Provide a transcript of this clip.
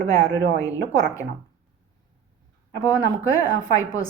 വേറൊരു ഓയിലിൽ കുറയ്ക്കണം. അപ്പോൾ നമുക്ക് 5%